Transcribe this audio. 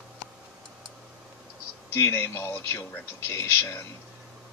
DNA molecule replication.